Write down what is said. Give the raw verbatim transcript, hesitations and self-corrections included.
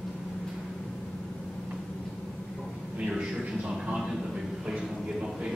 Any restrictions on content that may be placed on the adult page.